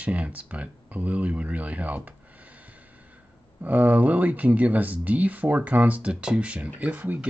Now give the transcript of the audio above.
Chance, but a Lily would really help. Lily can give us D4 Constitution if we get.